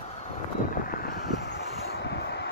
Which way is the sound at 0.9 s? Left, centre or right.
Left.